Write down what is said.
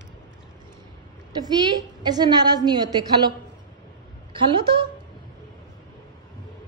Tuffy ऐसे नाराज नहीं होते, खा लो खा लो तो।